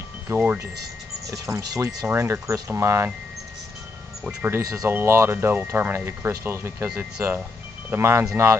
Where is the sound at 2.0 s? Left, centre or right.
Right.